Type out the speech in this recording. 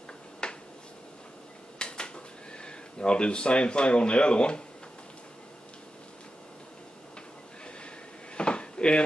I'll do the same thing on the other one. And